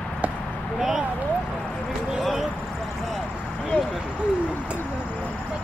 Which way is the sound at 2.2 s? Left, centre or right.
Centre.